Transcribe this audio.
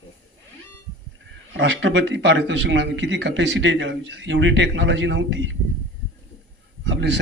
राष्ट्रपती पारितोषिक मिळालं, किती कपॅसिटी आहे त्यावेळी, एवढी टेक्नॉलॉजी नव्हती आपली.